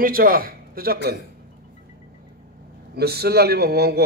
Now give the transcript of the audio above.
Micha tejaklen mesüla aliba mapang ko.